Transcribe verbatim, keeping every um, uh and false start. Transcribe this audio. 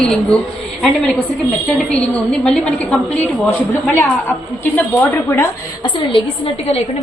Feeling and మనకి వచ్చరికి మెత్తటి ఫీలింగ్ ఉంది. మళ్ళీ మనకి కంప్లీట్ వాషబుల్. మళ్ళీ ఆ- ఆ కింద బార్డర్ కూడా అసలు లెగిసినట్టుగా లేకుండా.